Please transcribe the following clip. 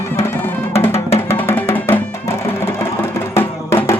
পৌরসভার।